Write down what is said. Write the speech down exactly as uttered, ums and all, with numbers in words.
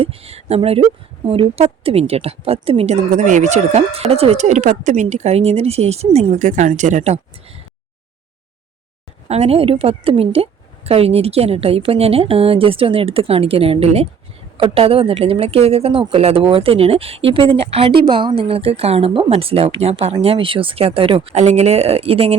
നമ്മളൊരു ഒരു പത്ത് മിനിറ്റ് കേട്ടോ, പത്ത് മിനിറ്റ് നമുക്കൊന്ന് വേവിച്ചെടുക്കാം. അടച്ച് വെച്ച് ഒരു പത്ത് മിനിറ്റ് കഴിഞ്ഞതിന് ശേഷം നിങ്ങൾക്ക് കാണിച്ചു തരാം കേട്ടോ. അങ്ങനെ ഒരു പത്ത് മിനിറ്റ് കഴിഞ്ഞിരിക്കുകയാണ് കേട്ടോ. ഇപ്പം ഞാൻ ജസ്റ്റ് ഒന്ന് എടുത്ത് കാണിക്കാനുണ്ടല്ലേ, ഒട്ടാതെ വന്നിട്ടില്ല. നമ്മൾ കേക്കൊക്കെ നോക്കുമല്ലോ, അതുപോലെ തന്നെയാണ്. ഇപ്പോൾ ഇതിന്റെ അടിഭാഗം നിങ്ങൾക്ക് കാണുമ്പോൾ മനസ്സിലാവും. ഞാൻ പറഞ്ഞാൽ വിശ്വസിക്കാത്തവരോ അല്ലെങ്കിൽ ഇതെങ്ങനെ.